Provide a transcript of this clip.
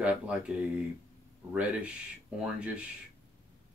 Got like a reddish, orangish.